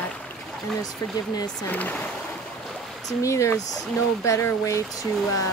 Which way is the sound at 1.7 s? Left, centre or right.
Left.